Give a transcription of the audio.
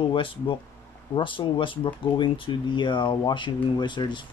Westbrook going to the Washington Wizards.